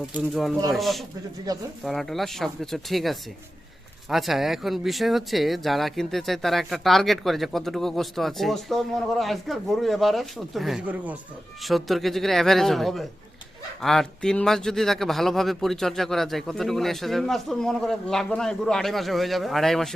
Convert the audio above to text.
নতুন জোয়ান বয়স। সবকিছু ঠিক আছে। তলা টলা সবকিছু ঠিক আছে। আচ্ছা, এখন বিষয় হচ্ছে যারা কিনতে চায় তারা একটা টার্গেট করে যে কতটুকু গোস্ত আছে। গোস্ত মনে করো আজকাল গরু এবারে 70 কেজি করে গোস্ত হবে। 70 কেজি করে অ্যাভারেজ হবে। হবে। আর 3 মাস যদি তাকে ভালোভাবে পরিচর্যা করা যায় কতটুকু নিয়ে আসা যাবে? 3 মাস তো মনে করো লাগবে না, এই গরু 2.5 মাসে হয়ে যাবে। 2.5 মাসে।